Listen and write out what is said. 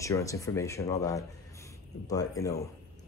Insurance information and all that. But, you know,